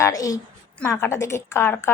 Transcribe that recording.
আর এই মাখাটা দেখে কার কার।